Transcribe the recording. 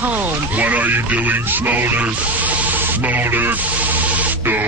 Home. What are you doing, Smolder? Smolder.